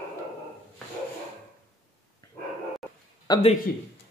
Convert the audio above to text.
अब देखिए।